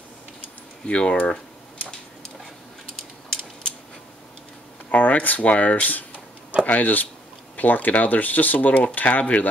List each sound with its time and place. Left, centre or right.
0.8 s speech: left
1.3 s typing: left
4.9 s speech: left